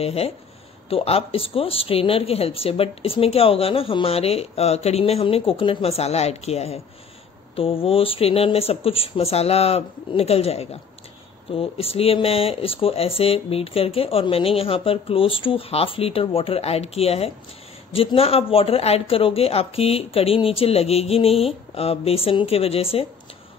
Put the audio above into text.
है तो आप इसको स्ट्रेनर के हेल्प से, बट इसमें क्या होगा ना, हमारे कड़ी में हमने कोकोनट मसाला ऐड किया है तो वो स्ट्रेनर में सब कुछ मसाला निकल जाएगा, तो इसलिए मैं इसको ऐसे बीट करके, और मैंने यहाँ पर close to half litre water add किया है। जितना आप वाटर ऐड करोगे आपकी कड़ी नीचे लगेगी नहीं बेसन के वजह से।